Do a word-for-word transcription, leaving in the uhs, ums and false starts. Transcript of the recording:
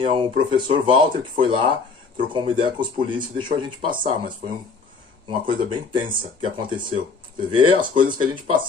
O professor Walter, que foi lá, trocou uma ideia com os polícias e deixou a gente passar, mas foi um, uma coisa bem tensa que aconteceu. Você vê as coisas que a gente passou.